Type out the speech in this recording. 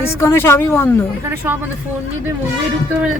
ইসকনে সবই বন্ধ। এখানে সব বন্ধ, ফোন নিয়ে তুমি মন্দিরে ঢুকতে পারবে না।